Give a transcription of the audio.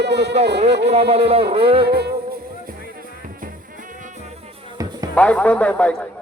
19ला रोख इनाम आलेला आहे, रोख. माईक बंद आहे, माईक.